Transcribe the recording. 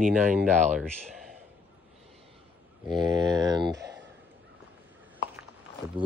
$99. And the blue.